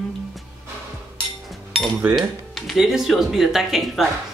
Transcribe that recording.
Vamos ver. Delicioso, Bia, tá quente, vai.